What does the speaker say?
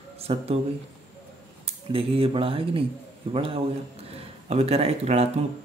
सत्य हो गई। देखिए ये बड़ा है कि नहीं, ये बड़ा हो गया। अब ये कह रहा है एक ऋणात्मक।